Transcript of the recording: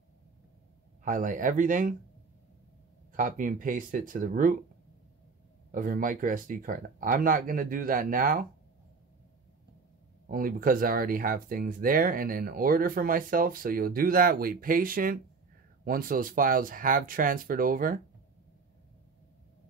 Highlight everything, copy and paste it to the root of your micro SD card. I'm not going to do that now, only because I already have things there and in order for myself. So you'll do that, wait patient. Once those files have transferred over,